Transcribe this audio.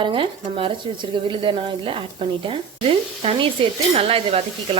பாருங்க, நம்ம அரைச்சி வச்சிருக்க விழுதை நான் இதில் ஆட் பண்ணிட்டேன். இது தண்ணீர் சேர்த்து நல்லா இதை வதக்கிக்கலாம்.